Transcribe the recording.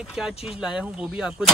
क्या चीज़ लाया हूँ वो भी आपको।